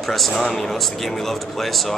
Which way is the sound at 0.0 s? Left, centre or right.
Centre.